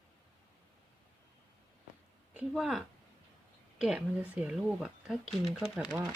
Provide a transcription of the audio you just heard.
คิดว่า แกะมันจะเสียรูปอะถ้ากินก็แบบว่า